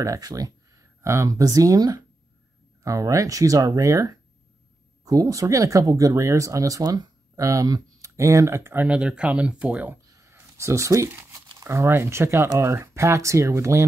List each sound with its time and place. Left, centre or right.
0.0 s speech: right
8.8 s speech: centre
10.0 s a sound: right
11.6 s speech: right